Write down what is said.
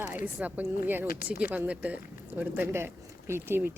Guys, അപ്പം ഇന്ന് ഞാൻ ഉച്ചയ്ക്ക് വന്നിട്ട് ഒരുത്തന്റെ PT.